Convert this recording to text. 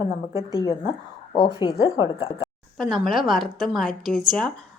അപ്പം നമുക്ക് തീയൊന്ന് ഓഫ് ചെയ്ത് കൊടുക്കാം. അപ്പം നമ്മൾ വറുത്ത് മാറ്റി വെച്ച